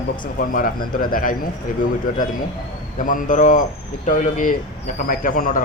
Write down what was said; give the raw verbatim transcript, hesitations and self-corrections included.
Unboxing করবো আর আপনার তোরা দেখাইমু, রিভিউ ভিডিওটা দিমু। যেমন ধরো একটা হইল কি একটা মাইক্রোফোন অর্ডার।